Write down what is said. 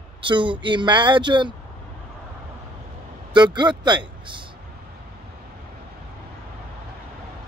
To imagine the good things.